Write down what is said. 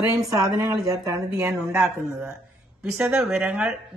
ഇത്രയും സാധനങ്ങൾ ചേർത്താണ് ഇത് ഞാൻ ഉണ്ടാക്കുന്നത്. വിശദ വിവരങ്ങൾ.